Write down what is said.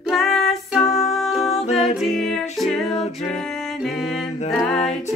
Bless all the dear children in thy